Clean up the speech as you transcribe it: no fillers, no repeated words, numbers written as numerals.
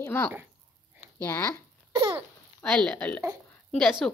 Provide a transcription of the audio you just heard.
Mau? Ya? Alah, alah. Nggak suka.